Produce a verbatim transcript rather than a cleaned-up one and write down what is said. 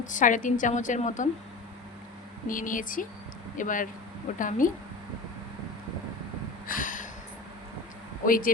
সাড়ে তিন চামচের মতন নিয়ে নিয়েছি। এবার ওটা আমি ওই যে।